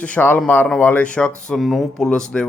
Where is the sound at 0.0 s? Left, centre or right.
Centre.